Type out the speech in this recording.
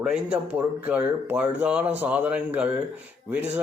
உடைந்த பொருட்கள், பழுதான சாதனங்கள், விரிசல்.